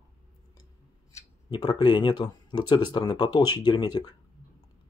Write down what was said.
Ни проклея нету. Вот с этой стороны потолще герметик.